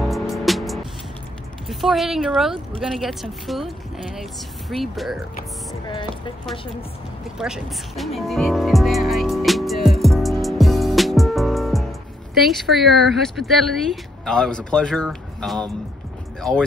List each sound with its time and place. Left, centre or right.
0.1 s music: centre
1.7 s a woman's voice: centre
5.9 s speech: centre
7.3 s music: centre
12.4 s a woman's voice: centre